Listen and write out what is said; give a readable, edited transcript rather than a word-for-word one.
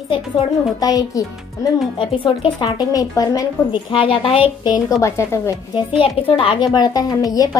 इस एपिसोड में होता है कि हमें एपिसोड के स्टार्टिंग में परमैन को दिखाया जाता है एक प्लेन को बचाते हुए। जैसे ही एपिसोड आगे बढ़ता है हमें ये